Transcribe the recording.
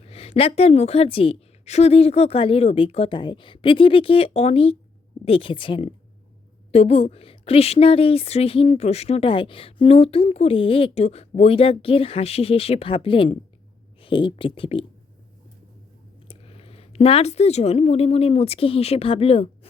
Doctor Mukherjee সুদীর্ঘকালের অভিজ্ঞতায় পৃথিবীকে অনেক দেখেছেন, তবু কৃষ্ণার এই শ্রীহীন প্রশ্নটায় নতুন করে একটু বৈরাগ্যের হাসি হেসে ভাবলেন, এই পৃথিবী। নার্স দুজন মনে মনে মুচকে হেসে ভাবল,